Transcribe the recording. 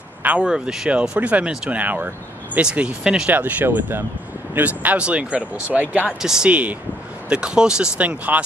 hour of the show, 45 minutes to an hour. Basically, he finished out the show with them, and it was absolutely incredible. So I got to see the closest thing possible.